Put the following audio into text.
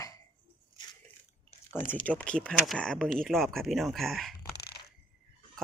ก่อนสิจบคลิปเฮาค่ะเบิ่งอีกรอบค่ะพี่น้องค่ะ